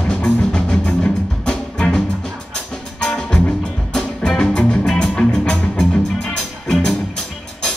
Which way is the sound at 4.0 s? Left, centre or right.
Centre.